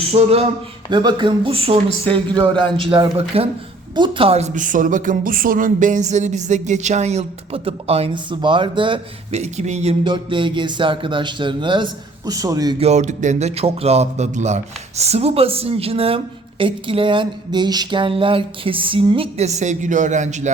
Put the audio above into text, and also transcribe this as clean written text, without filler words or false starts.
Soru ve bakın bu sorunu sevgili öğrenciler, bakın bu tarz bir soru. Bakın bu sorunun benzeri bizde geçen yıl tıpatıp aynısı vardı ve 2024 LGS arkadaşlarınız bu soruyu gördüklerinde çok rahatladılar. Sıvı basıncını etkileyen değişkenler kesinlikle sevgili öğrenciler.